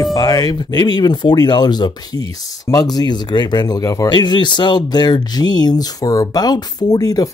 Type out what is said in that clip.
$35, maybe even $40 a piece. Mugsy is a great brand to look out for. I usually sell their jeans for about $40 to